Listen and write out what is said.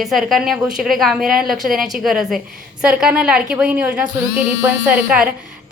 सरकारने या गोष्टीकडे गांभीर्याने लक्ष देण्याची गरज आहे. सरकारनं लाडकी बहीण योजना सुरू केली, पण सरकार.